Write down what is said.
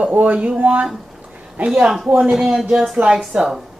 Oil you want. And yeah, I'm pouring it in just like so.